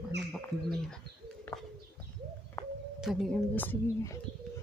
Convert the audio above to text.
Ano ba mamaya? Tani Embassy.